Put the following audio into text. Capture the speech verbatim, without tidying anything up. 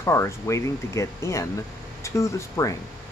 Cars waiting to get in to the spring.